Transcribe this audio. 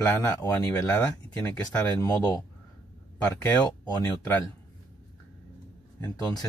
Plana o anivelada y tiene que estar en modo parqueo o neutral. Entonces.